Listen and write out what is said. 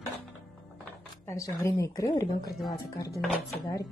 Также во время игры у ребенка развивается координация, да.